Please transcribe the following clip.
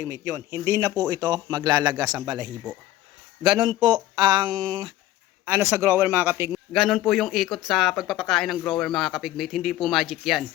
Yun, hindi na po ito maglalagas ang balahibo. Ganun po ang ano sa grower, mga kapigmate. Ganun po yung ikot sa pagpapakain ng grower, mga kapigmate. Hindi po magic yan.